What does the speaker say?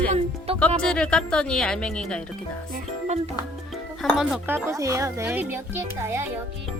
껍질을 깠더니 알맹이가 이렇게 나왔어요. 네, 한 번 더. 한 번 더 까보세요. 네. 여기 몇 개일까요? 여기.